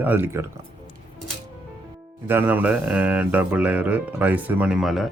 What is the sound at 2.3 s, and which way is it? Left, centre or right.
Speech, centre.